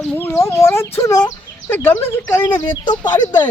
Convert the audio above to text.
હું એવો મોણસ છું ને કે ગમે તે કરીને વેચ તો પાડી જ દે.